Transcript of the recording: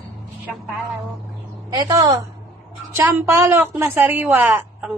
Sampalok. Ito, champalok na sariwa. Ang